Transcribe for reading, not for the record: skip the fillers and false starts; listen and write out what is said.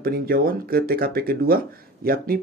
Peninjauan ke TKP kedua, yakni